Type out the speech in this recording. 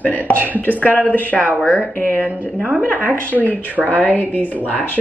Spinach. Just got out of the shower and now I'm gonna actually try these lashes.